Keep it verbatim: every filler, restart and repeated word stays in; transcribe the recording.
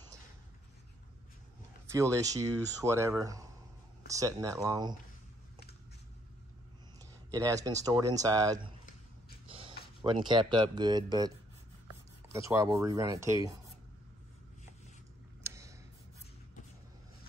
Fuel issues, whatever, sitting that long. It has been stored inside. Wasn't capped up good, but that's why we'll rerun it too.